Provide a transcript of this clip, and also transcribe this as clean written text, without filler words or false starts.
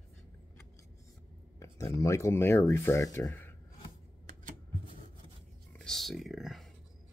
Then Michael Mayer refractor. Let me see here.